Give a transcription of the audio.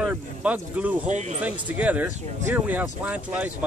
Bug glue holding things together. Here we have Plantlife